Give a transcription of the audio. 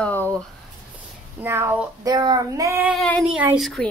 So now there are many ice cream.